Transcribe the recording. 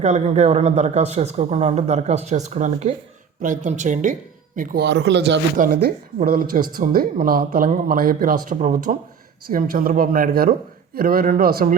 పథకాలకు ఇంకా ఎవరైనా దరఖాస్తు చేసుకోకుండా ఉంటే దరఖాస్తు చేసుకోవడానికి ప్రయత్నం చేయండి. మీకు అర్హుల జాబితా అనేది విడుదల చేస్తుంది మన తెలంగాణ, మన ఏపీ రాష్ట్ర ప్రభుత్వం, సీఎం చంద్రబాబు నాయుడు గారు. 22 అసెంబ్లీ.